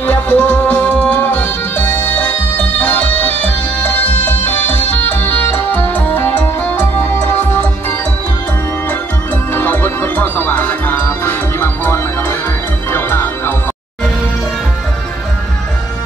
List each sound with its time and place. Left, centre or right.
0.0 s music: centre
9.5 s music: left